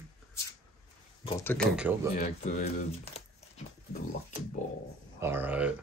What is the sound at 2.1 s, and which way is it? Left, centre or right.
Speech, left.